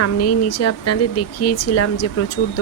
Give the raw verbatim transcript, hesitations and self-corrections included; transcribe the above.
সামনেই নিচে আপনাদের দেখিয়েছিলাম যে প্রচুর।